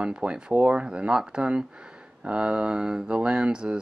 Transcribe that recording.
1.4, the Nokton. The lens is